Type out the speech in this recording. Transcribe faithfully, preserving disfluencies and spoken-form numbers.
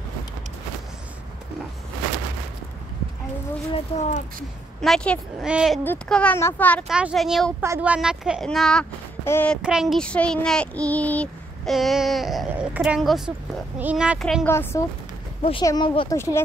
No. Ale w ogóle to... Macie, y, Dudkowa ma farta, że nie upadła na, na y, kręgi szyjne i y, kręgosłup, i na kręgosłup, bo się mogło to źle.